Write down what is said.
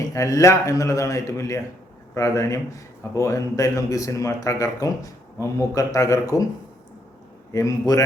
അല്ല എന്നുള്ളതാണ് ഏറ്റവും വലിയ പ്രാധാന്യം. അപ്പോൾ എന്തായാലും നമുക്ക് ഈ സിനിമ തകർക്കും, മമ്മൂക്ക തകർക്കും, എമ്പുരാൻ.